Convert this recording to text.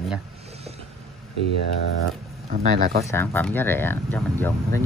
Nha. Thì hôm nay là có sản phẩm giá rẻ cho mình dùng. Thứ